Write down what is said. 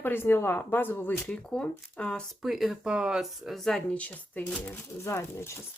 Перезняла базову викрійку по задній частині, задня частина.